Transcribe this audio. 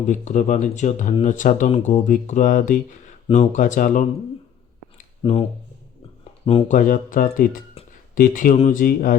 বিক্রয় বাণিজ্য, ধান্যচ্ছাদন, গো বিক্রয় আদি, নৌকা চালন, নৌকাযাত্রা। তিথি অনুযায়ী আজ।